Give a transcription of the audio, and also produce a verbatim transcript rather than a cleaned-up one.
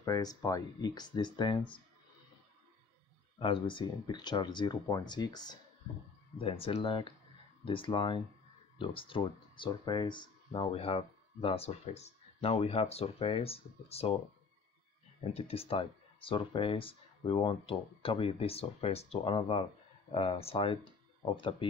Surface by X distance, as we see in picture zero point six. Then select this line to extrude surface. Now we have the surface. Now we have surface, so entities type surface. We want to copy this surface to another uh, side of the